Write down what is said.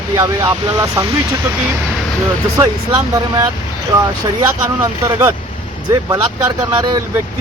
यावे. आपल्याला सांगू इच्छितो की जसं इस्लाम धर्मात शरिया कानून अंतर्गत जे बलात्कार करणारे व्यक्ती.